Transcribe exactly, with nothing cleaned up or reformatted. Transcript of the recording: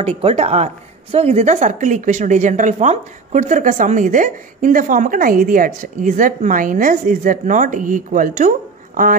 Equal to R. So இதுதான் circle ஈக்குவேஷனுடைய general form. கொடுத்துருக்க some இது. இந்த ஃபார்முக்கு நான் எழுதியாச்சு, Z minus Z naught equal to R.